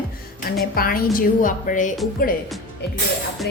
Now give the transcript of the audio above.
અને પાણી જેવું આપણે ઉકળે એટલે આપણે.